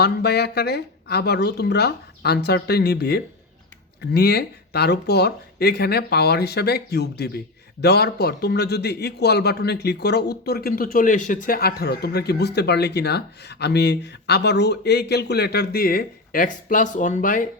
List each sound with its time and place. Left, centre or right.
0.0 s speech: left